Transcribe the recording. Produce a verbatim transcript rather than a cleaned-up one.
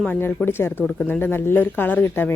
മഞ്ഞൾപ്പൊടി ചേർത്ത് കൊടുക്കുന്നുണ്ട്, നല്ലൊരു കളർ കിട്ടാൻ വേണ്ടി.